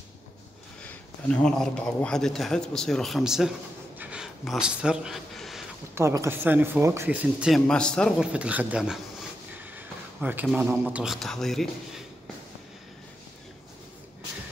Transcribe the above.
يعني هون 4 وواحدة تحت بصيروا 5 ماستر. والطابق الثاني فوق في 2 ماستر وغرفة الخدامة، وكمان هون مطبخ تحضيري.